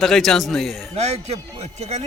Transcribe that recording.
आता काही चान्स नाही आहे. नाही, ते काही.